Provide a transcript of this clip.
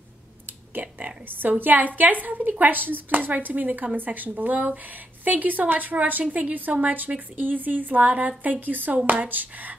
Get there. So yeah, if you guys have any questions, please write to me in the comment section below. Thank you so much for watching. Thank you so much, MixEasy, Zlata. Thank you so much.